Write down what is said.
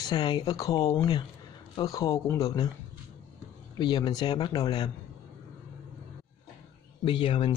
Xay, ớt khô nha, ớt khô cũng được nữa. Bây giờ mình sẽ bắt đầu làm. Bây giờ mình.